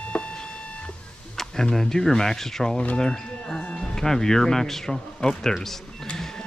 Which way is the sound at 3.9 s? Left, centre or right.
Centre.